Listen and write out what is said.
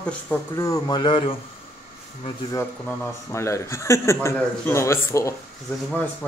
Шпаклюю малярю на девятку, на нашу. Малярю. Малярю, да. Новое слово. Занимаюсь.